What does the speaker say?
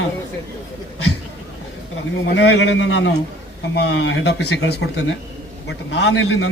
ಅಲ್ಲ, ನಿಮ್ಮ ಮನವಿಗಳನ್ನು ನಾನು ನಮ್ಮ ಹೆಡ್ ಆಫೀಸಿಗೆ ಕಳಿಸ್ಕೊಡ್ತೇನೆ. ಬಟ್ ನಾನಿಲ್ಲಿ ನನ್ನ.